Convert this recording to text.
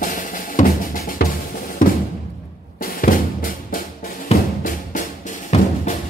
(no speech)